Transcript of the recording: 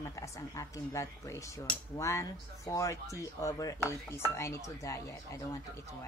Mataas ang aking blood pressure. 140/80. So I need to diet. I don't want to eat rice.